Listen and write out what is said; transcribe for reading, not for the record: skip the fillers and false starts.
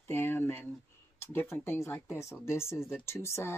them and different things like that. So this is the two sides.